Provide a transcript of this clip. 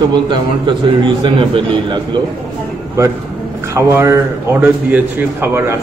বলতে আমার কাছে রিজনেবলই লাগলো, বাট খাবার অর্ডার দিয়েছি, খাবার।